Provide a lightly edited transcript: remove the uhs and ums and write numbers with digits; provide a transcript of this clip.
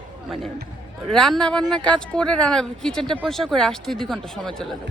মানে রান্না বান্না কাজ করে কিচেনটা পরিষ্কার করে আসতে 2 ঘন্টা সময় চলে যায়।